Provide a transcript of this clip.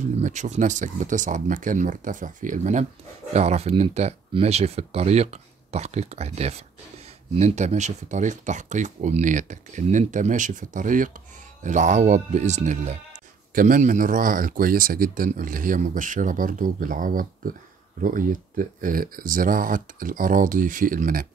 لما تشوف نفسك بتصعد مكان مرتفع في المنام، اعرف ان انت ماشي في الطريق تحقيق أهدافك، ان انت ماشي في طريق تحقيق امنيتك، ان انت ماشي في طريق العوض بإذن الله. كمان من الرؤى الكويسة جدا اللي هي مبشرة برضو بالعوض رؤية زراعة الأراضي في المنام.